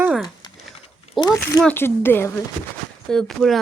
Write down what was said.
От, значить, де ви.